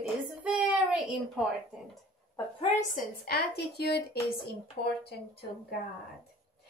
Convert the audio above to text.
Is very important. A person's attitude is important to God.